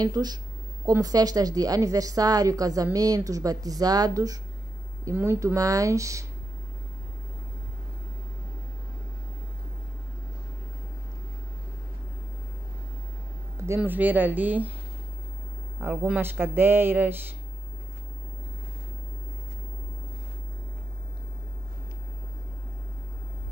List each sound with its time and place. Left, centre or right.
0.0 s a woman's voice: centre
13.7 s a woman's voice: centre
15.8 s a woman's voice: centre